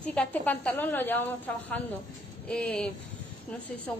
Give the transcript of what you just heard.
Chicas, este pantalón lo llevamos trabajando, no sé si son